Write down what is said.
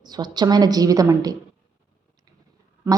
స్వచ్ఛమైన జీవితం అంటే.